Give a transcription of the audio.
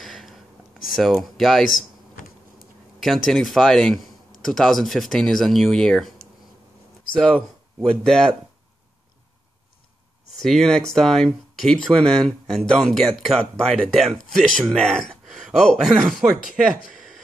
So, guys, continue fighting. 2015 is a new year. So, with that, see you next time. Keep swimming and don't get caught by the damn fisherman. Oh, and I forget.